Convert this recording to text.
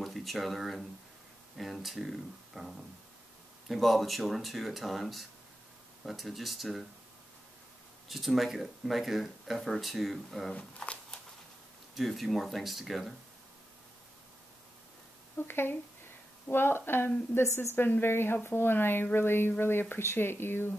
With each other and to involve the children too at times, but to just to make an effort to do a few more things together. Okay. Well, this has been very helpful, and I really, really appreciate you.